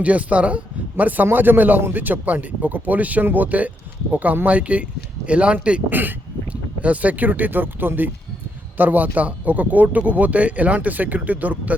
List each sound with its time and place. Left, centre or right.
0.0 s a man's voice: right
5.9 s a man's voice: right